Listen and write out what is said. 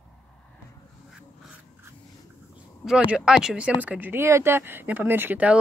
Žodžiu, ačiū visiems, kad žiūrėjote. Nepamirškite.